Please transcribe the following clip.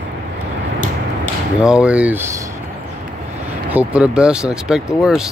You can always hope for the best and expect the worst.